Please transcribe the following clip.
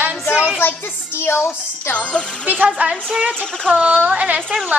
Girls like to steal stuff. Because I'm stereotypical and I say